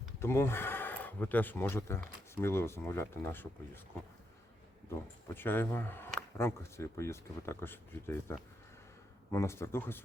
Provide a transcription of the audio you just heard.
Тому ви теж можете сміливо замовляти нашу поїздку до Почаєва. В рамках цієї поїздки ви також відвідаєте монастир Духа.